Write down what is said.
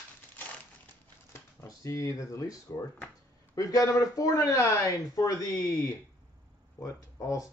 I see that the Leafs scored. We've got number 499 for the what All.